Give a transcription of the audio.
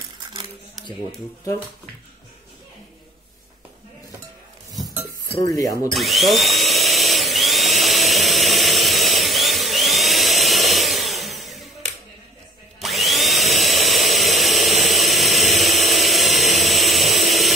Mettiamo tutto, frulliamo tutto.